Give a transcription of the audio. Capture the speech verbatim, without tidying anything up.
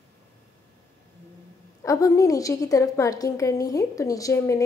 अब हमने नीचे की तरफ मार्किंग करनी है, तो नीचे मैंने।